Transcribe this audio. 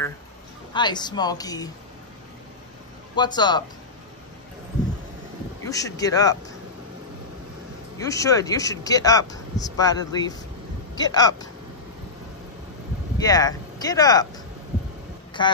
Hi, Smokey. What's up? You should get up. You should get up, Spottedleaf. Get up. Yeah, get up.